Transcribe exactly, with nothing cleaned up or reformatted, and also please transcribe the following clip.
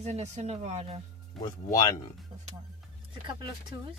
In a Nevada. With one. With one. It's a couple of twos.